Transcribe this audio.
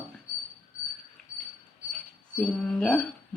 சிங்க.